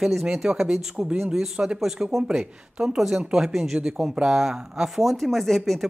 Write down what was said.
Felizmente eu acabei descobrindo isso só depois que eu comprei. Então não estou dizendo que estou arrependido de comprar a fonte, mas de repente eu